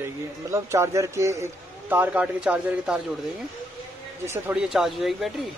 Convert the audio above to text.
मतलब चार्जर के एक तार काट के चार्जर के तार जोड़ देंगे, जिससे थोड़ी ये चार्ज हो जाएगी बैटरी।